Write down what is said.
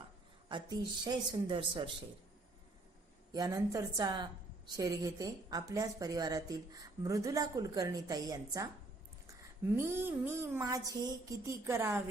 अतिशय सुंदर शेर. यानंतरचा शेर घेते आपल्याच परिवारातील मृदुला कुलकर्णीताई यांचा. मी मी माझे किती करावे.